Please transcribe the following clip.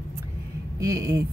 It is